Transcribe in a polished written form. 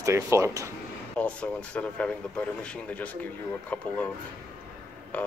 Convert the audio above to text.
Stay afloat. Also, instead of having the butter machine, they just give you a couple of